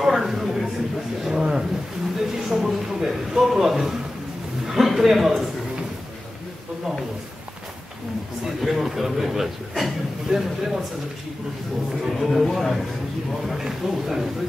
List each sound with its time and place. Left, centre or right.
0.0 s a sound: centre
1.2 s speech: centre
2.1 s a sound: centre
4.6 s a man's voice: centre
8.5 s a man's voice: centre
12.1 s speech: centre